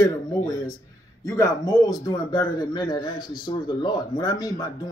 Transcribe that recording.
The Moors. You got Moors doing better than men that actually serve the Lord. And what I mean by doing